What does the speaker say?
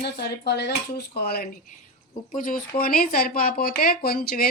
సరిపోలేదో చూసుకోవాలండి. ఉప్పు చూసుకొని సరిపోతే కొంచెం.